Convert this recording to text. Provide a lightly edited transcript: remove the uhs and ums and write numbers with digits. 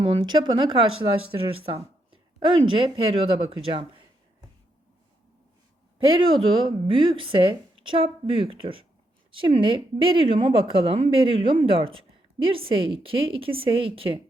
Çapını karşılaştırırsam. Önce periyoda bakacağım. Periyodu büyükse çap büyüktür. Şimdi berilyuma bakalım. Berilyum 4. 1S2, 2S2.